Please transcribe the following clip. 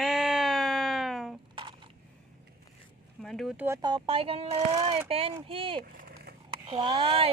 ว มาดูตัวต่อไปกันเลย เป็นพี่ ควาย